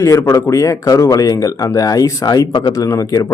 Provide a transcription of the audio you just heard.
ஏற்படக்கூடிய கருவளையங்கள், அந்த ஐ பக்கத்தில் நமக்கு ஏற்பட.